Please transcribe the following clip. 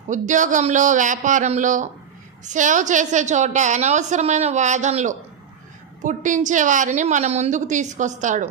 ఉద్యోగంలో, వ్యాపారంలో, సేవ చేసే చోట అనవసరమైన వాదనలు పుట్టించే వారిని మన ముందుకు తీసుకొస్తాడు.